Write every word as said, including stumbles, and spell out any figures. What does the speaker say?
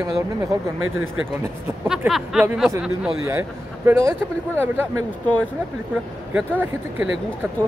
Me dormí mejor con Matrix que con esto, porque lo vimos el mismo día, ¿eh? Pero esta película, la verdad, me gustó. Es una película que a toda la gente que le gusta todo.